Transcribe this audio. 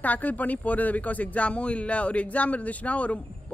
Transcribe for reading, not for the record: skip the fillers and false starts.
Tackle பண்ணி போகிறது? Because எக்ஸாமும் இல்லை. ஒரு எக்ஸாம் இருந்துச்சுன்னா ஒரு